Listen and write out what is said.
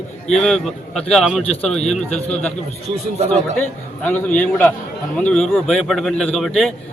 ఏమేమి పథకాలు అమలు చేస్తారో ఏమి తెలుసుకోవాలి దానికి చూసిన తర్వాత కాబట్టి దానికోసం ఏం కూడా మన ముందు ఎవరు కూడా భయపడే పని లేదు కాబట్టి.